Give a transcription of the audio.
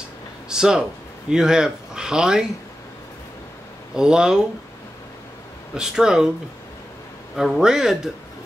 So you have a high, a low, a strobe, a red.